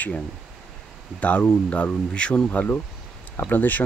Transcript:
দারুণ দারুণ, ভীষণ ভালো। আপনাদের সঙ্গে।